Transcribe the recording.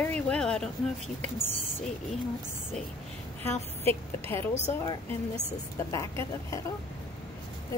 Very well. I don't know if you can see. Let's see how thick the petals are, and this is the back of the petal.